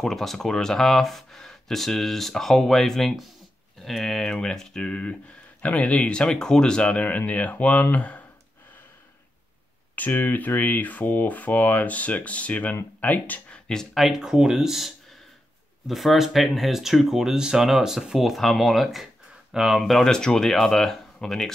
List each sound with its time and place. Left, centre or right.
0.0 s speech: centre; by 8.2 s left
9.9 s speech: left
13.9 s speech: centre
19.8 s speech: centre